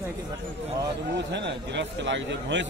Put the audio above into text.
हाँ, तो वो छै ने गृहस्थ के लागै छै भैंस।